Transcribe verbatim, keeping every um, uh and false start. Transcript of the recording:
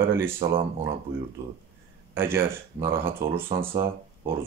Əleyhissalam ona buyurdu: Əgər narahat olursansa, oruc.